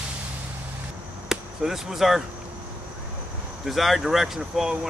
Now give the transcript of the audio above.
So this was our desired direction of fall. We